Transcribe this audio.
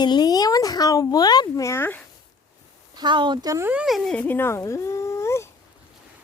เลี้ยงมันเฒ่าเบิดแหม เฒ่าจนนี่พี่น้องเอ้ย